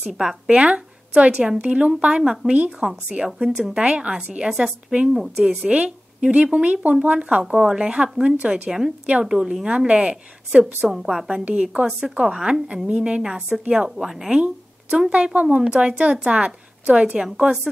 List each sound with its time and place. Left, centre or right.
0.0 s a woman's voice: centre
0.5 s speech: right
2.8 s a woman's voice: centre
3.8 s a woman's voice: right; by 5.7 s centre
5.7 s a woman's voice: right
8.6 s a woman's voice: centre
10.9 s a woman's voice: centre
11.4 s speech: right
13.7 s a woman's voice: centre
14.3 s a sound: right
15.0 s speech: right
15.6 s a woman's voice: centre